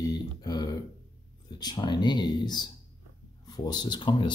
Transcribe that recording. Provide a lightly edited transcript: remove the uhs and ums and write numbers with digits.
The Chinese forces, communist